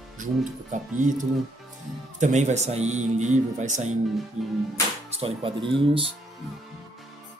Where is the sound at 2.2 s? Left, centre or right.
Right.